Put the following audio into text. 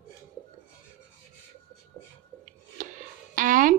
And